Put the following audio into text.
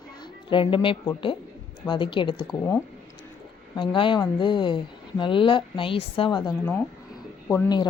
ரெண்டுமே போட்டு வதக்கி எடுத்துக்குவோம். வெங்காயம் வந்து நல்லா நைஸாக வதங்கணும், பொன்னிறம்.